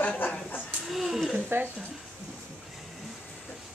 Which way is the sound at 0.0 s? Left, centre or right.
Left.